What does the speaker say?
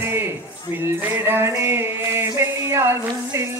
வில்வேடனே மெல்லியால் உன்னில்.